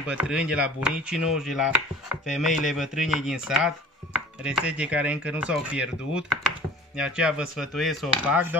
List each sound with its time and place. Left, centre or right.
0.0 s speech: centre